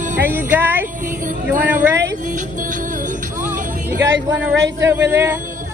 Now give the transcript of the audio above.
Hey, you guys, you want to race? You guys want to race over there?